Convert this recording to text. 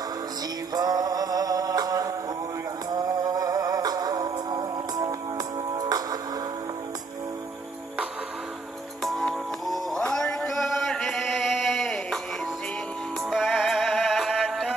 জীৱন পোহৰ। পোহৰ কৰে।